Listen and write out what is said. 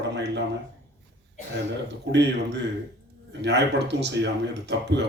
படமாக இல்லாமல் அந்த குடியை வந்து நியாயப்படுத்தவும் செய்யாமல் இது தப்பு.